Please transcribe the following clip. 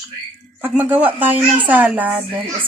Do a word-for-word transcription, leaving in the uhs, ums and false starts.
Pag magawa tayo ng salad, dahil